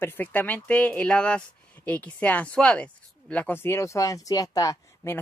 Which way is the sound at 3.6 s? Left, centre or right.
Left.